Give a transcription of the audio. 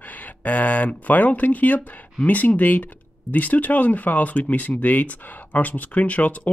And final thing here, missing date. These 2000 files with missing dates are some screenshots.